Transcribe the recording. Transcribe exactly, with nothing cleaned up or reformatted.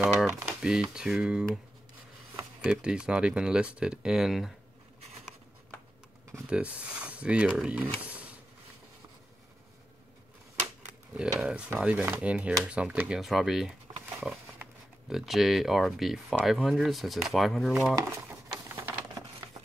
R B two fifty is not even listed in this series. Yeah, it's not even in here, so I'm thinking it's probably oh, the J R B five hundred, since it's five hundred watt.